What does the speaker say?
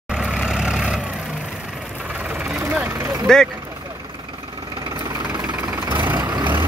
देख।